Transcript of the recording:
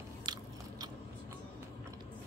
(no speech)